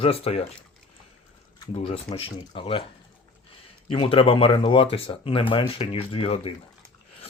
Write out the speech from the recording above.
Вже стоять. Дуже смачні, але йому треба маринуватися не менше, ніж 2 години.